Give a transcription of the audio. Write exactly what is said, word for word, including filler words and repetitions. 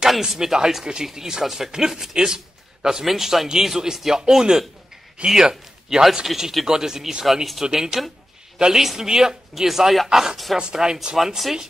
Ganz mit der Heilsgeschichte Israels verknüpft ist. Das Menschsein Jesu ist ja ohne hier die Heilsgeschichte Gottes in Israel nicht zu denken. Da lesen wir Jesaja acht, Vers dreiundzwanzig.